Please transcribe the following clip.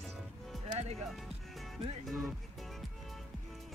Ja, Digga. So.